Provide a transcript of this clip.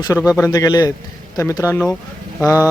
900 रुपयापर्यंत गेले आहेत. तर मित्रांनो.